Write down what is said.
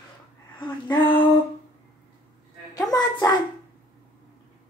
Oh no. Come on, son.